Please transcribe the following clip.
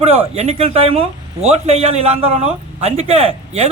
ఇప్పుడు ఎన్నికల టైము, ఓట్లు వేయాలి వీళ్ళందరూ. అందుకే ఏదో.